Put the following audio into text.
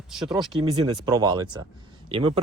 Ще трошки і мізинець провалиться. І ми.